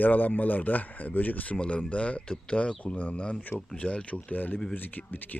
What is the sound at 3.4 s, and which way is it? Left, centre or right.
Speech, left.